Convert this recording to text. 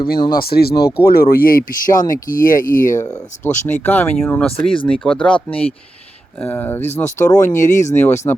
Він у нас різного кольору, є і піщаник, є і сплошний камінь, він у нас різний, квадратний, різносторонній, різний. Ось,